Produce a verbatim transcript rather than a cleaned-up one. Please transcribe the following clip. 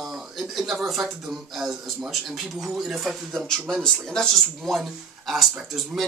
Uh, it, it never affected them as, as much, and people who it affected them tremendously. And that's just one aspect. There's many.